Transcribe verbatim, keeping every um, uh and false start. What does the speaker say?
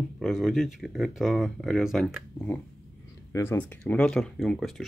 Производитель это Рязань. Вот. Рязанский аккумулятор емкостью.